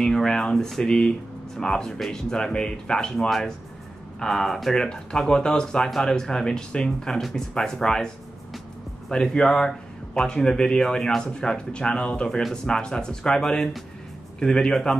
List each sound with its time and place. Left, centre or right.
0.0 s speech: centre
4.7 s speech: centre
9.1 s speech: centre
11.3 s speech: centre